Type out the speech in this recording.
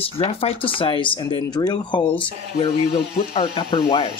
Graphite to size and then drill holes where we will put our copper wires.